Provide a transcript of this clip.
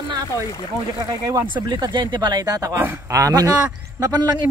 Na atoy. Ya pa mo kakay kaywan. Sublita dyan ti balay data ko. Amin. Baka napan lang.